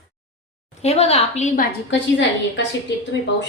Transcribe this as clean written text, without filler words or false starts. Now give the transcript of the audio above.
हे बघा, आपली भाजी कशी झाली एका शिट्टीत तुम्ही पाहू.